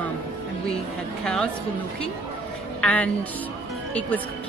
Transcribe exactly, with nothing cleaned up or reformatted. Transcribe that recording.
And we had cows for milking, and it was.